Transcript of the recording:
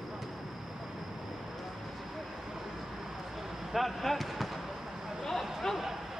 Sert sert.